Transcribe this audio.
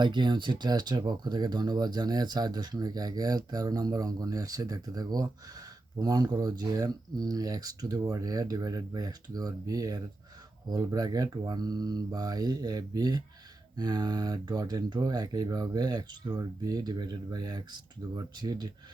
সবাইকে এমসি ট্রাস্টের পক্ষ থেকে ধন্যবাদ জানিয়ে 4.1-এর 13 নম্বর অঙ্ক নিয়ে আসছে, দেখতে থাকো। প্রমাণ করো যে x to the power a divided by x to the power b এর whole bracket one by a b dot into একইভাবে x to the power b divided by x to the power three।